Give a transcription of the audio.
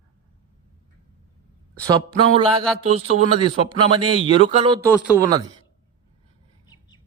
స్వప్నంలాగా తోస్తూ ఉన్నది, స్వప్నమనే ఎరుకలో తోస్తూ ఉన్నది.